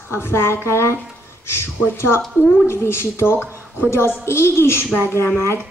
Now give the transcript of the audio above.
Ha felkelek, s hogyha úgy visítok, hogy az ég is megremeg.